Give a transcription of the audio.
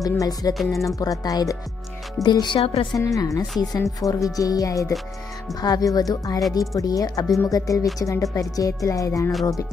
മത്സരത്തിൽ നിന്നും പുറത്തായത്. ദിൽഷ പ്രസന്നനാണ് സീസൺ 4 വിജയിയായത്. ഭാവി വധു ആരതി പൊടിയെ അഭിമുഖത്തിൽ വെച്ച് കണ്ട് പരിചയത്തിലായതാണ് റോബിൻ.